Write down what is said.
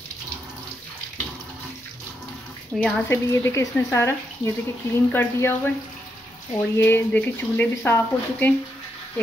यहाँ से भी ये देखिए इसने सारा ये देखिए क्लीन कर दिया हुआ है। और ये देखिए चूल्हे भी साफ़ हो चुके हैं।